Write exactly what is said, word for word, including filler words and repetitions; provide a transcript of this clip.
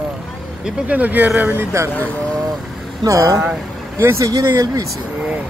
¿Y por qué no quieres rehabilitarte? No. No. ¿Quieres seguir en el vicio? Sí.